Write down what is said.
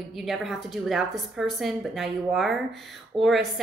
You never have to do without this person, but now you are. Or a